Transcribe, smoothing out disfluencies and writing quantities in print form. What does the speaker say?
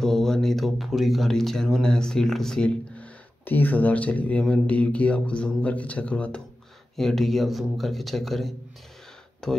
तो होगा, नहीं तो पूरी गाड़ी जेन्युइन है, seal to seal. 30,000 चली हुई है। मैं डी की आपको जूम करके चेक करवाता हूँ, ये डी की आप जूम करके चेक करें तो।